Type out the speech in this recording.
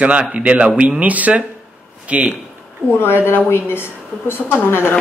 Della Winni's, che uno è della Winni's, questo qua non è della.